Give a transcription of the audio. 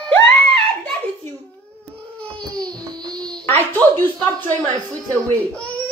Did I beat you? I told you stop throwing my fruit away.